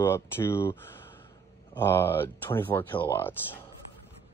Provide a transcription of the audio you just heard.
Up to 24 kilowatts.